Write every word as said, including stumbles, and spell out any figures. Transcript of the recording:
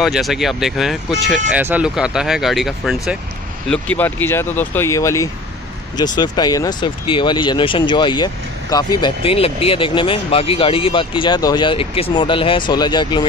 और जैसा कि आप देख रहे हैं कुछ ऐसा लुक आता है गाड़ी का फ्रंट से। लुक की बात की जाए तो दोस्तों ये वाली जो स्विफ्ट आई है ना, स्विफ्ट की ये वाली जनरेशन जो आई है काफ़ी बेहतरीन लगती है देखने में। बाकी गाड़ी की बात की जाए दो हज़ार इक्कीस मॉडल है, सोलह हज़ार किलोमीटर।